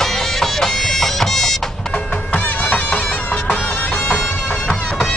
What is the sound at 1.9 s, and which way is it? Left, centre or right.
Bagpipes, left.